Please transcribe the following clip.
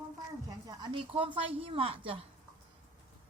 มไฟน้ำแข็งจ้ะ อันนี้โคมไฟหิมะจ้ะ